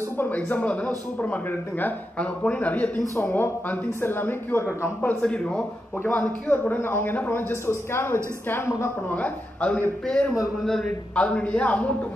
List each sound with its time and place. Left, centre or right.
0.2 s speech: left
3.2 s speech: left
3.6 s speech: left
5.2 s speech: centre; by 8.7 s left
9.1 s speech: centre
10.4 s a man's voice: centre
10.8 s speech: centre